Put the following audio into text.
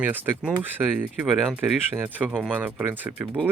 Я стикнувся і які варіанти рішення цього в мене в принципі були.